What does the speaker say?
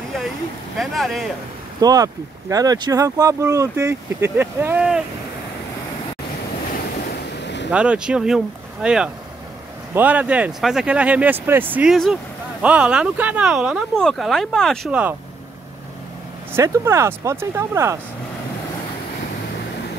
E aí, pé na areia. Top. Garotinho arrancou a bruta, hein? Garotinho viu. Aí, ó. Bora, Denis. Faz aquele arremesso preciso. Ó, lá no canal, lá na boca, lá embaixo, lá, ó. Senta o braço, pode sentar o braço.